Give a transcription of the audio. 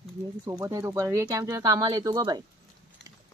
रिया सोबत आहे तो पण. रिया काय आमच्या कामाला येतो ग बाई.